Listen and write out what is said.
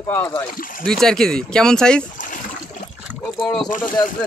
পাওয়া যায়। 2-4 কেজি। কেমন সাইজ? ও বড় ছোট।